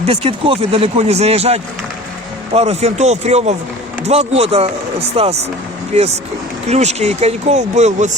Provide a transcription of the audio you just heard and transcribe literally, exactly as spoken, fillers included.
Без кидков и далеко не заезжать. Пару финтов, приемов. Два года Стас без клюшки и коньков был. Вот.